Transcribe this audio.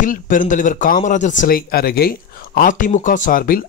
பெருந்தலைவர் காமராஜர் சிலை அருகே அதிமுக சார்பில்